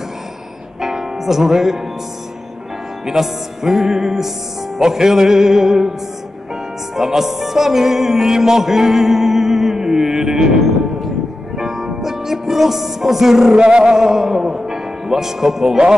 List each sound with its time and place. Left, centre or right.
0.7 s music: centre
3.1 s music: centre
7.0 s music: centre
13.6 s a sound: right
13.9 s a man's voice: centre